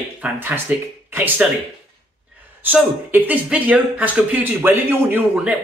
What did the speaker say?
Fantastic case study. So, if this video has computed well in your neural network,